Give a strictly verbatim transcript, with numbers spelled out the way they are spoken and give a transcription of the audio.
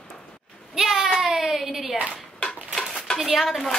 Yeay, ini dia. Ini dia cotton ball.